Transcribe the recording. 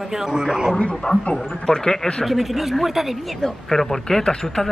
¿Por qué has corrido tanto? ¿Por qué eso? Porque me tenéis muerta de miedo. ¿Pero por qué? ¿Te asustas de